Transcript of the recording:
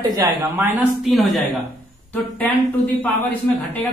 जाएगा, -3 हो जाएगा। तो 10 to the power इसमें घटेगा।